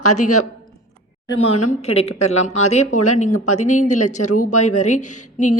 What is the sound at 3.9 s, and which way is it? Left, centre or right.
Speech, left.